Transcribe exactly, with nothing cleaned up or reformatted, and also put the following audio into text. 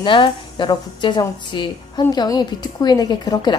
여러 국제정치 환경이 비트코인에게 그렇게